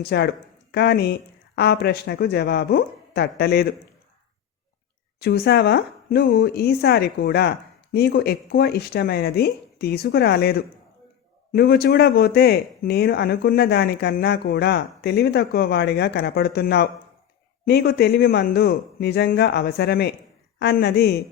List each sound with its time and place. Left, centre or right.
0.0 s speech: left
5.2 s speech: left